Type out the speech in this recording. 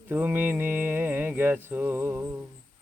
তুমি নিয়ে গেছো।